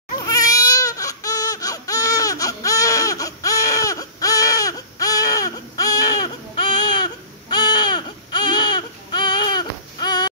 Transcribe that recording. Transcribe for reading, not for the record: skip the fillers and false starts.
(no speech)